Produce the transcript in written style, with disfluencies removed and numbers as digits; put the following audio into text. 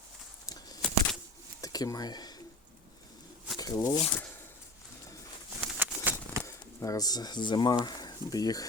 Таке має крило. Зараз зима, би їх.